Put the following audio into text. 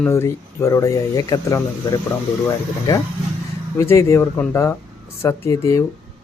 இவருடைய இயக்கத்தில் வந்து இந்த திரைப்படம் வந்து உருவாயிருக்குதுங்க. விஜய் தேவரகொண்டா, சத்யதேவ்,